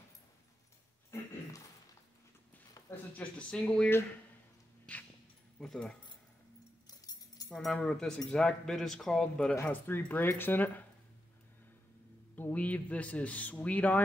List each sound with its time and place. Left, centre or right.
3.2 s speech: centre
4.9 s a sound: left
5.6 s speech: centre
7.5 s speech: centre
9.7 s speech: left
12.4 s a man's voice: left